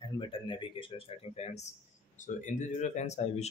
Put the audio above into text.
And better navigation setting friends. So in this video friends, I will